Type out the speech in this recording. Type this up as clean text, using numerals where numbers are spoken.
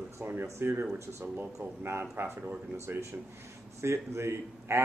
The Colonial Theater, which is a local nonprofit organization. The